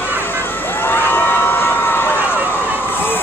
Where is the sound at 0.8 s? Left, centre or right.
Left.